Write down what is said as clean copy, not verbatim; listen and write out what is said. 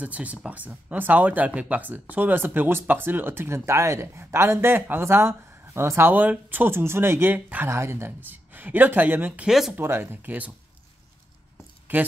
70박스, 4월달 100박스, 소위 말해서 150박스를 어떻게든 따야 돼. 따는데 항상 4월 초중순에 이게 다 나와야 된다는 거지. 이렇게 하려면 계속 돌아야 돼. 계속. 계속.